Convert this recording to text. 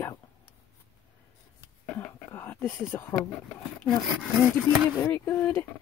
Go. Oh God, this is a horrible, not going to be a very good.